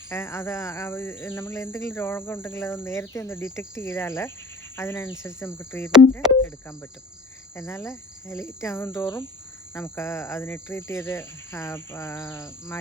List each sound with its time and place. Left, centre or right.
0.1 s speech: centre
7.5 s speech: centre